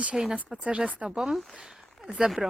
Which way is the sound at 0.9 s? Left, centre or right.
Right.